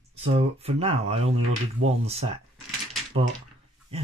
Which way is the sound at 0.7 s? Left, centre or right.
Centre.